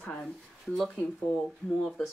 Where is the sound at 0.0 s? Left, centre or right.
Centre.